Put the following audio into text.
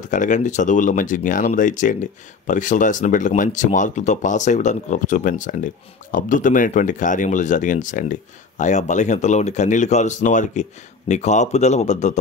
కడగండి. చదువుల్లో మంచి జ్ఞానం దయచేయండి. పరీక్షలు రాసిన బిడ్డలకు మంచి మార్కులతో పాస్ అయ్యడానికి కృప చూపించండి. అద్భుతమైనటువంటి కార్యములు జరిగించండి. ఆయా బలహీనతలో ఉండి కన్నీళ్లు కారుస్తున్న వారికి నీ కాపుదల భద్రత.